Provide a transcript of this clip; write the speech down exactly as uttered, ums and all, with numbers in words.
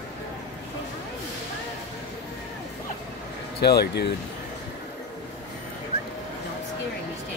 Tell her, dude. Don't scare him. He's